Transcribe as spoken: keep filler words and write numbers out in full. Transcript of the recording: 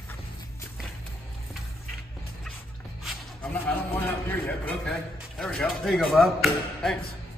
I'm not, I don't want it up here yet, but okay. There we go. There you go, Bob. Thanks.